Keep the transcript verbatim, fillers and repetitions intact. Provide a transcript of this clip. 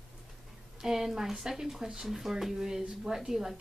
And my second question for you is, what do you like